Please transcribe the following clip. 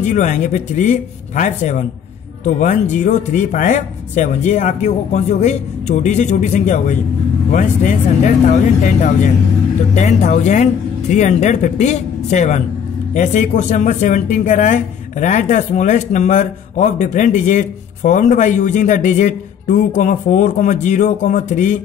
0 आएंगे, फिर 3 5 7, तो 10357। ये आपकी कौन सी हो गई, छोटी से छोटी संख्या हो गई। 1 10 100 1000 10,000, तो 10,357। ऐसे ही क्वेश्चन नंबर 17 कह रहा है, write the smallest number of different digit formed by using the digit 2, 4, 0, 3।